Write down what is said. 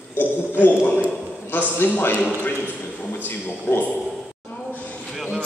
Окупований. У нас немає українського інформаційного простору. Тому.